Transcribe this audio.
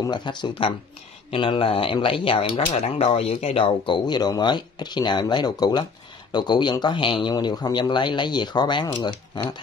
Cũng là khách sưu tầm, cho nên là em lấy vào em rất là đắn đo giữa cái đồ cũ và đồ mới. Ít khi nào em lấy đồ cũ lắm. Đồ cũ vẫn có hàng nhưng mà đều không dám lấy, lấy về khó bán mọi người. Đó.